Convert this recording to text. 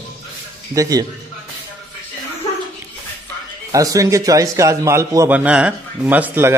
देखिए अश्विन के चॉइस का आज मालपुआ बना है, मस्त लगा।